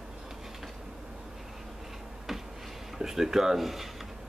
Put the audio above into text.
יש לי כאן.